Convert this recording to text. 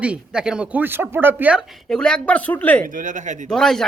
দেখেন খুবই ছটপটা পেয়ার, এগুলো একবার ছুটলে ধরাই যায়।